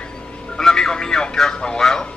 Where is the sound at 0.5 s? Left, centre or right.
Centre.